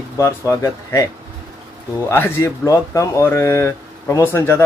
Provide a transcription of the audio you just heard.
बार स्वागत है। तो आज ये ब्लॉग कम और प्रमोशन ज़्यादा।